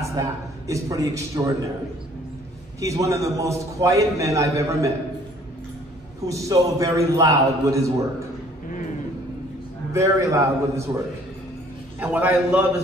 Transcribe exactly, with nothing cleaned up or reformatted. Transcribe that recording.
That is pretty extraordinary. He's one of the most quiet men I've ever met, who's so very loud with his work. Mm. Very loud with his work. And what I love is